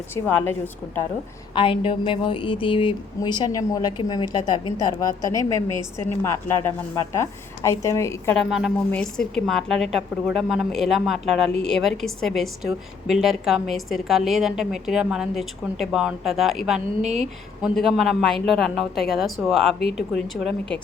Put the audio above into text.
వచ్చి వాళ్ళే చూసుకుంటారు. అండ్ మేము ఇది ఈశాన్య మూలకి మేము ఇట్లా తవ్విన తర్వాతనే మేము మేస్త్రిని మాట్లాడామన్నమాట. అయితే ఇక్కడ మనము మేస్త్రికి మాట్లాడేటప్పుడు కూడా మనం ఎలా మాట్లాడాలి, ఎవరికి ఇస్తే బెస్ట్, బిల్డర్కా మేస్త్రికా, లేదంటే మెటీరియల్ మనం తెచ్చుకుంటే బాగుంటుందా, ఇవన్నీ ముందుగా మన మైండ్లో రన్ అవుతాయి కదా. సో వీటి గురించి కూడా మీకు.